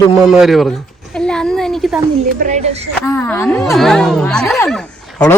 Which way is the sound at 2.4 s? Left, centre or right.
Centre.